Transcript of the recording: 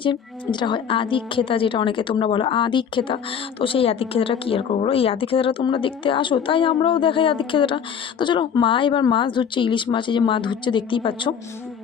যেটা হয় আদিক্ষেতা, যেটা অনেকে তোমরা বলো আদিক্ষেতা, তো সেই আদিক্ষেতাটা কী আর করবো বলো? এই আদিক্ষেতাটা তোমরা দেখতে আসো, তাই আমরাও দেখাই আদিক্ষেতাটা। তো চলো, মা এবার মাছ ধুচ্ছে, ইলিশ মাছ, এই যে মা ধুচ্ছে দেখতেই পাচ্ছ।